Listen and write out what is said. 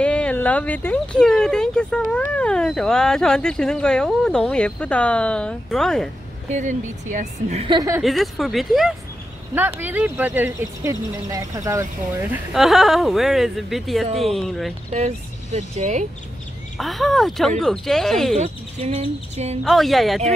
I love it. Thank you. Thank you so much. 와, 저한테 주는 거예요. 오, 너무 예쁘다. Draw it. Hidden BTS. Is this for BTS? Not really, but it's hidden in there because I was bored. Where is the BTS thing? Right. There's the J. Ah, Jungkook, J. Jungkook, Jimin, Jin. Oh, yeah.